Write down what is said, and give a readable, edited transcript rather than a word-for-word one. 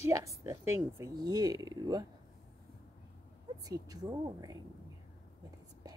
Just the thing for you. What's he drawing with his pen?